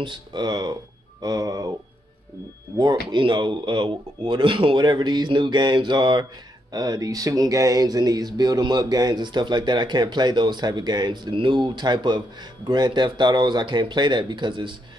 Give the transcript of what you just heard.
War, you know, whatever these new games are, these shooting games and these build 'em up games and stuff like that. I can't play those type of games. The new type of Grand Theft Autos, I can't play that because it's